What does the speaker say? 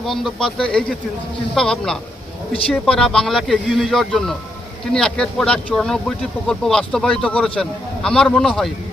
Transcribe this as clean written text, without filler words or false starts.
বন্দ্যোপাধ্যায় এই যে চিন্তাভাবনা, পিছিয়ে পড়া বাংলাকে এগিয়ে নিয়ে যাওয়ার জন্য তিনি একের পর এক 94টি প্রকল্প বাস্তবায়িত করেছেন। আমার মনে হয়।